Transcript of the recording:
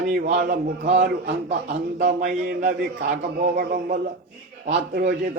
వాళ్ళ ముఖాలు అంత అందమైనవి కాకపోవడం వల్ల పాత్రోచిత.